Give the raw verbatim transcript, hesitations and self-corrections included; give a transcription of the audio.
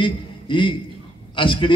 E as crianças.